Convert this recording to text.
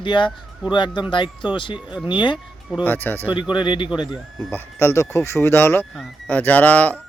দেওয়া, পুরো একদম দায়িত্ব নিয়ে পুরো আচ্ছা আচ্ছা। তৈরি করে রেডি করে দেওয়া। বাহ, তাহলে তো খুব সুবিধা হলো। হ্যাঁ। যারা